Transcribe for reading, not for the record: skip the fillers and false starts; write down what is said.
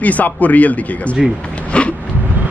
Piece आपको real दिखेगा। जी।